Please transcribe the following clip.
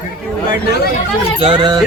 तर.